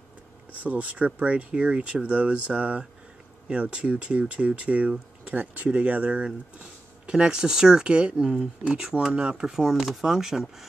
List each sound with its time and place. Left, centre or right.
0.7 s speech: right; by 10.7 s centre